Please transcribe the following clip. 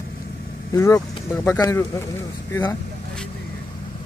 Duduk, belakang duduk, duduk, pergi sana.